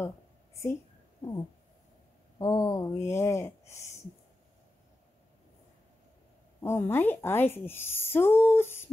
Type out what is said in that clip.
See? Oh. Oh, yes. Oh, my eyes is so